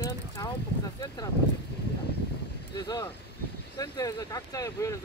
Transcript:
자원봉사센터라고 보시면 됩니다. 그래서 센터에서 각자의 부여에서.